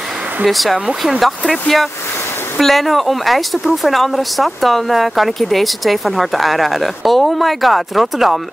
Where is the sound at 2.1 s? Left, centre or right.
Left.